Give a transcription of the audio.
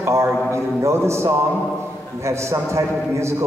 Are you either know the song, you have some type of musical